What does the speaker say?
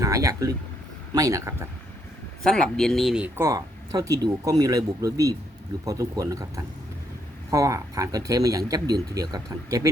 หายากหรือ ไม่นะครับท่าน สำหรับเหรียญนี้นี่ก็เท่าที่ดูก็มีรอยบุบรอยบี้อยู่พอสมควรนะครับท่าน เพราะว่าผ่านการใช้มาอย่างยับเยินทีเดียวครับท่านจะเป็น